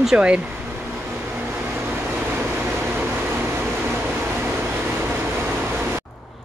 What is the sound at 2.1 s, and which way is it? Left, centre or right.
Vehicle, right.